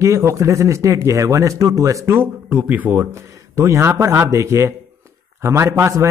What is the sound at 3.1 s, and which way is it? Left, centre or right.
A man's voice, right.